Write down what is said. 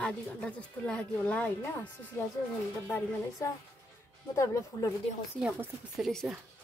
आधी घन्टा जस्तो लाग्यो होला होइन। सुशीला चाहिँ यहाँनिर बारीमा रहेछ। म तपाईँलाई फुलहरू देखाउँछु यहाँ कस्तो कस्तो रहेछ।